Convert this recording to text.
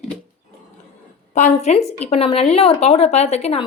பாருங்க ஃப்ரெண்ட்ஸ், இப்போ நம்ம நல்ல ஒரு பவுடர் பதத்துக்கு நாம்.